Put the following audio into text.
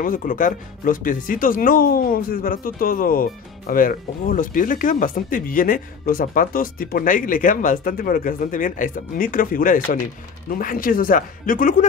Vamos a colocar los piececitos. ¡No! Se desbarató todo. A ver, oh, los pies le quedan bastante bien, ¿eh? Los zapatos tipo Nike le quedan bastante, pero que bastante bien a esta microfigura de Sonic. No manches, o sea, le coloco una